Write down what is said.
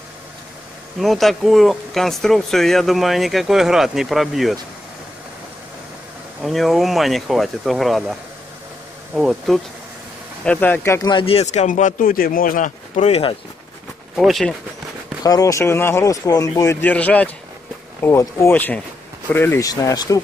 Ну, такую конструкцию, я думаю, никакой град не пробьет. У него ума не хватит, у града. Вот, тут это как на детском батуте можно прыгать. Очень хорошую нагрузку он будет держать. Вот, очень приличная штука.